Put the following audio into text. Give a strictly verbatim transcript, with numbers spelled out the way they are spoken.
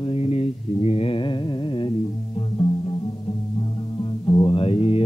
نسياني وهي.